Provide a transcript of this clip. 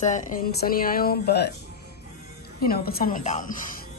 In Sunny Isle, but you know, the sun went down.